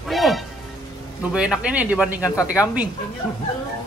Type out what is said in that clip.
Lebih enak ini dibandingkan sate kambing.